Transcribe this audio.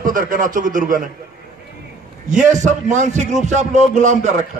पर धरकर नाचोगे दुर्गा ने। ये सब मानसिक रूप से आप लोग गुलाम कर रखा है।